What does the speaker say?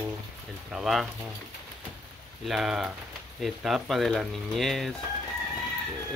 El trabajo, la etapa de la niñez.